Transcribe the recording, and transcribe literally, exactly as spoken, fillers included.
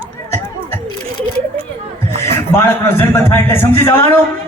બાળકનો જન્મ થાય એટલે સમજી જવાનું.